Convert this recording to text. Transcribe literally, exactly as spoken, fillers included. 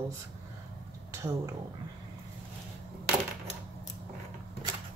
Total.